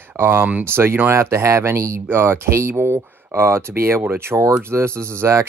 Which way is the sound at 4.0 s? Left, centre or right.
Right.